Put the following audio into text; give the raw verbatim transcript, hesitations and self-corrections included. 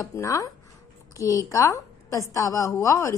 अपना किए का पछतावा हुआ और।